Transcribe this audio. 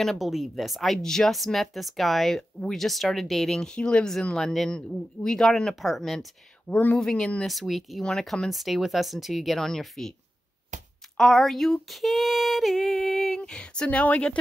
Gonna believe this. I just met this guy. We just started dating. He lives in London. We got an apartment. We're moving in this week. You want to come and stay with us until you get on your feet? Are you kidding? So now I get to